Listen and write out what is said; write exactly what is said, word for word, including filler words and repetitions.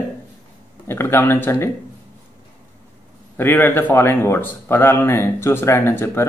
ఇక్కడ గమనించండి, Rewrite the following words, పదాలని చూసి రాయండి అని చెప్పారు.